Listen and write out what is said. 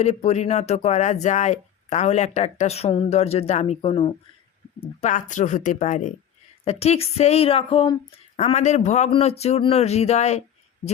পরিণত করা যায়, তাহলে একটা একটা সৌন্দর্য দামি কোনো পাত্র হতে পারে। তা ঠিক সেই রকম আমাদের ভগ্ন চূর্ণ হৃদয়।